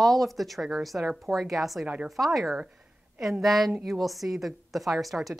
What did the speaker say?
All of the triggers that are pouring gasoline on your fire, and then you will see the fire start to